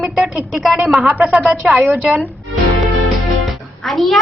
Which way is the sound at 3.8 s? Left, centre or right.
Centre.